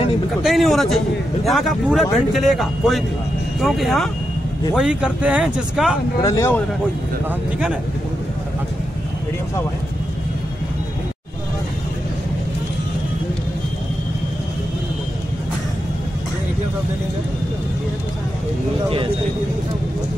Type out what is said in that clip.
कतई नहीं होना चाहिए। यहाँ का पूरे भिंड जिले का कोई भी, क्योंकि यहाँ वही करते हैं जिसका कोई, ठीक है ना। एडीएम साहब आए।